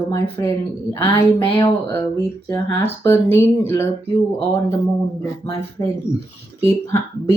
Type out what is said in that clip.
My friend I Mel with the husband Nin love you on the moon บอก my friend give.